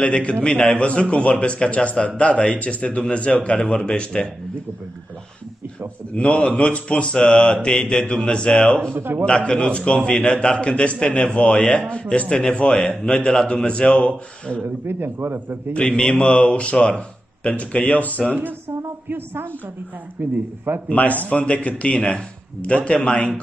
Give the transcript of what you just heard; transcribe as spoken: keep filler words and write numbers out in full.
Decât mine. Ai văzut cum vorbesc aceasta? Da, dar aici este Dumnezeu care vorbește. Nu, nu-ți spun să te iei de Dumnezeu dacă nu-ți convine, dar când este nevoie, este nevoie. Noi de la Dumnezeu primim uh, ușor. Pentru că eu sunt Io sono più santo di te. Mai sfânt decât tine. Dă-te mai.